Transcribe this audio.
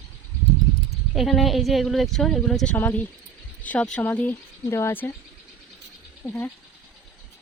এখানে এই যে এগুলো দেখছো, এগুলো হচ্ছে সমাধি, সব সমাধি দেওয়া আছে এখানে।